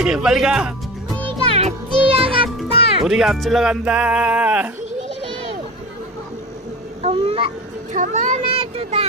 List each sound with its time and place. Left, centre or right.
0.0 s speech: centre
1.2 s music: right
3.1 s speech: centre
7.0 s a sound: right
7.9 s speech: right